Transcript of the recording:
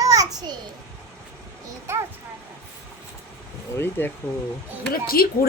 আছে, এটা ছাড়া। ওই দেখো। এগুলো কি করে।